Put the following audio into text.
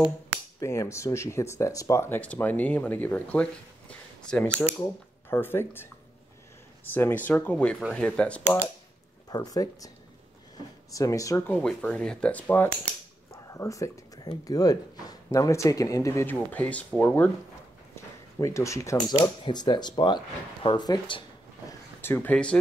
Bam, as soon as she hits that spot next to my knee, I'm going to give her a click. Semicircle, perfect. Semicircle, wait for her to hit that spot. Perfect. Semicircle, wait for her to hit that spot. Perfect, very good. Now I'm going to take an individual pace forward. Wait till she comes up, hits that spot. Perfect. Two paces.